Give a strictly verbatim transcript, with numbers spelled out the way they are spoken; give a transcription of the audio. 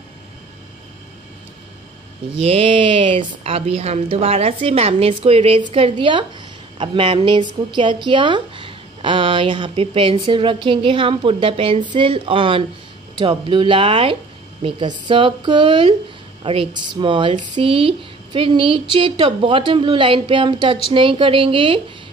Yes, अभी हम दोबारा से मैम ने इसको इरेज कर दिया। अब मैम ने इसको क्या किया, यहाँ पे पेंसिल रखेंगे हम। Put the pencil on top blue line, make a circle और एक स्मॉल सी। फिर नीचे top bottom blue line पे हम टच नहीं करेंगे।